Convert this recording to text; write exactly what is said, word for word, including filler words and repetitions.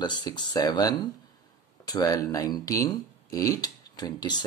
Plus six seven twelve nineteen eight twenty.